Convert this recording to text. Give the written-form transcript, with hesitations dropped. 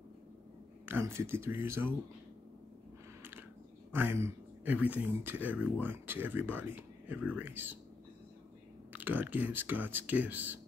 I'm 53 years old. I am everything to everyone, to everybody, every race. God gives God's gifts.